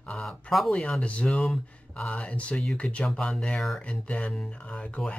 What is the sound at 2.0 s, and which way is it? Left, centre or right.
Speech, left.